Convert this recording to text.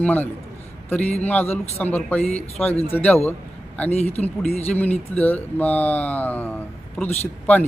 म्हणाले तरी माझं नुकसान भरपाई सोयाबीनचं द्यावं आणि इथून पुढे जमिनीतलं प्रदूषित पाणी.